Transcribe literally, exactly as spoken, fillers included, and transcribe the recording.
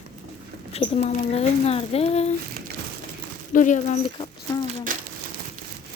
Kedi mamaları nerede? Dur ya, ben bir kapısını alacağım.